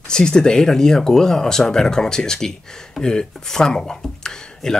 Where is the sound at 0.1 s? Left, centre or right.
Centre.